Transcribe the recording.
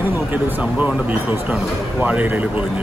നോക്കിയിട്ട് ഒരു സംഭവമുണ്ട്, ബീഫ് റോസ്റ്റാണ്, വാഴയിലയിൽ പൊതിഞ്ഞ്.